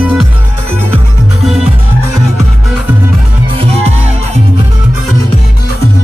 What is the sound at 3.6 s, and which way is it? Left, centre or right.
Music, right.